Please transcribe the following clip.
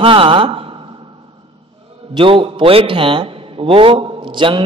यहाँ जो पोएट हैं वो जंगल।